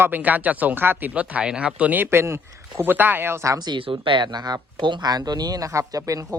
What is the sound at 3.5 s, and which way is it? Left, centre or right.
Speech, right.